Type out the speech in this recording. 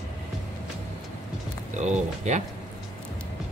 Tuh ya.